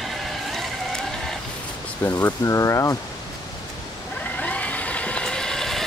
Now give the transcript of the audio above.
Just been ripping her around.